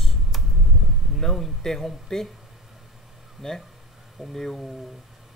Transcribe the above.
Não interromper, né, o meu.